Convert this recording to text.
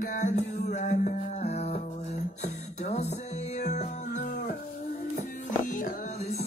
I do right now. Don't say you're on the run to the other.